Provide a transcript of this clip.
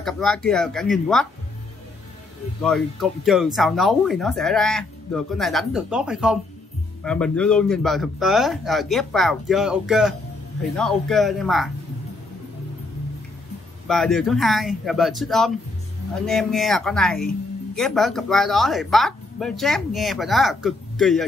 Cặp loa kia cả nghìn watt. Rồi cộng trừ xào nấu thì nó sẽ ra được con này đánh được tốt hay không. Mà mình luôn luôn nhìn vào thực tế là ghép vào chơi ok thì nó ok nhưng mà. Và điều thứ hai là về xích âm, anh em nghe là con này ghép vào cặp loa đó thì bass bên chép nghe và nó là cực kỳ là.